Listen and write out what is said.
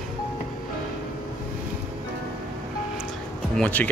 And once you